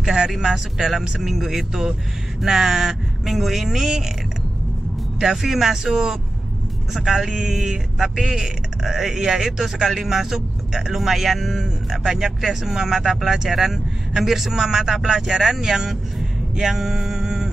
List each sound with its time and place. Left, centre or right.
0.0 s a sound: centre
0.3 s speech: centre
5.2 s speech: centre